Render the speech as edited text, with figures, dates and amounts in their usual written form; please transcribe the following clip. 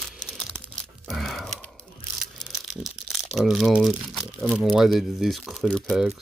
I don't know why they did these glitter packs.